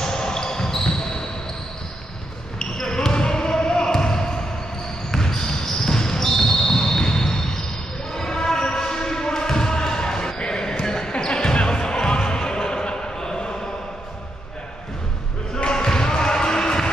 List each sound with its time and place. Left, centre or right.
0.0 s basketball bounce: centre
2.6 s basketball bounce: left
15.5 s basketball bounce: left